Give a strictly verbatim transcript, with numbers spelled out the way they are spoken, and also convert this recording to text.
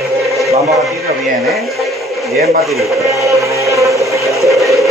Vamos a batirlo bien, ¿eh? Bien batidito.